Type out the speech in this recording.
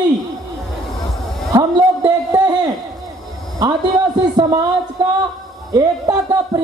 हम लोग देखते हैं आदिवासी समाज का एकता का।